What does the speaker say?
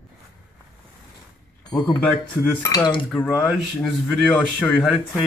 Welcome back to this clown's garage. In this video, I'll show you how to take